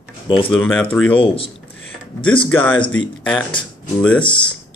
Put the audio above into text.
Both of them have three holes. This guy's the atlas.